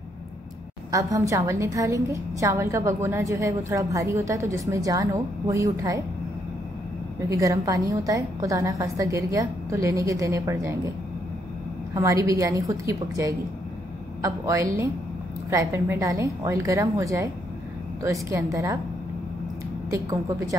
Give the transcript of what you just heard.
अब हम चावल निथालेंगे। चावल का भगोना जो है वो थोड़ा भारी होता है, तो जिसमें जान हो वही उठाए, क्योंकि गर्म पानी होता है, खुदा ना खास्ता गिर गया तो लेने के देने पड़ जाएंगे, हमारी बिरयानी खुद की पक जाएगी। अब ऑयल लें, फ्राई पैन में डालें, ऑयल गर्म हो जाए तो इसके अंदर आप टिक्कों को बिछा।